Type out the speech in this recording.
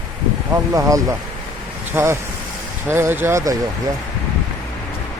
Allah Allah. Çay ocağı da yok ya.